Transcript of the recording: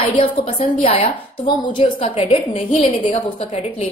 Idea उसको पसंद भी आया तो वो मुझे उसका क्रेडिट नहीं लेने देगा, वो उसका क्रेडिट ले।